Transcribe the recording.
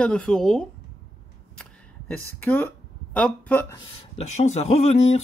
À 9 euros. Est-ce que, hop, la chance va revenir?